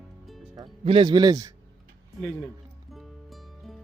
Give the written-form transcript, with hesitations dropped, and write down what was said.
Village, village. Village name.